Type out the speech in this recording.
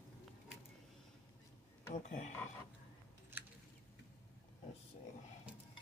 Okay. Let's see.